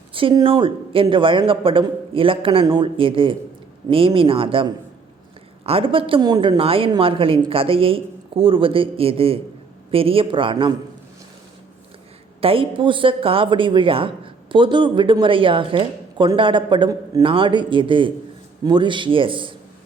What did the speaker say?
சின்னூல் என்று வழங்கப்படும் இலக்கண நூல் எது? நேமிநாதம். 63 நாயன்மார்களின் கதையை கூறுவது எது? பெரிய புராணம். தைப்பூச காவடி விழா பொது விடுமுறையாக கொண்டாடப்படும் நாடு எது? மொரிஷியஸ்.